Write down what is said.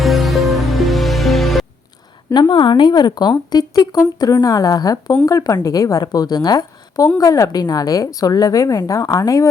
நம்ம அனைவருக்கும் தித்திக்கும் திருநாளாக பொங்கல் பண்டிகை வரப்போகுதுங்க. பொங்கல் அப்படின்னாலே சொல்லவே வேண்டாம்.